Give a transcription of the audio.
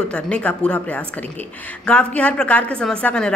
उतरने का पूरा प्रयास करेंगे। गांव की हर प्रकार की समस्या का।